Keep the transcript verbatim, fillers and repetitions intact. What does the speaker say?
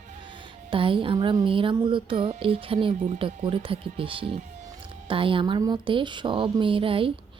তাই আমরা মেয়েরা মূলত এইখানে ভুলটা করে থাকি বেশি। তাই আমার মতে সব মেয়েরাই।